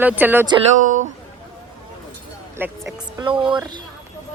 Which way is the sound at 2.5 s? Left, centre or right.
Centre.